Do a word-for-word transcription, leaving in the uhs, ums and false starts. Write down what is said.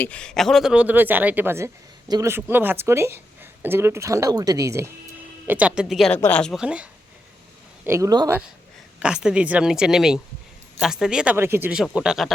এখনও তো রোদ রয়েছে, আড়াইটে বাজে। যেগুলো শুকনো ভাঁজ করি, যেগুলো একটু ঠান্ডা উল্টে দিয়ে যাই। এই চারটের দিকে আরেকবার আসবো ওখানে। এগুলো আবার কাচতে দিয়েছিলাম নিচে নেমেই, কাচতে দিয়ে তারপরে খিচুড়ি সব কোটা কাটা।